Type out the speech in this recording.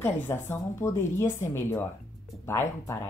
Localização não poderia ser melhor. O bairro Paraíso.